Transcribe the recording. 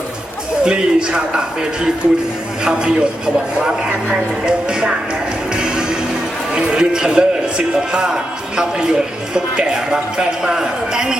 ลีชาตะเมธีกุล ภาพยนตร์ภวังค์รัก แอปเหมือนเดิมทุกอย่างนะ ยุทธเลิศสิทธภาค ภาพยนตร์ตุ๊กแก่รักแป้งมาก แป้ง